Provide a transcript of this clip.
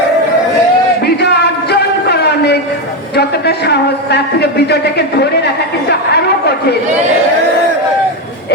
বিজয় অর্জন করা অনেক যতটা সহজ, তার থেকে বিজয়টাকে ধরে রাখা কিন্তু আরো কঠিন।